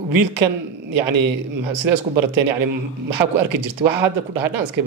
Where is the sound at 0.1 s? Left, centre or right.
Right.